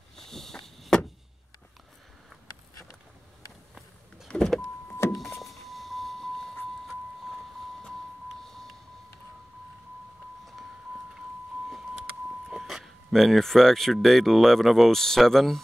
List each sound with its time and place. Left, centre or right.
0.1 s vehicle: centre
4.3 s power windows: centre
5.1 s power windows: centre
8.5 s music: centre
12.4 s speech: centre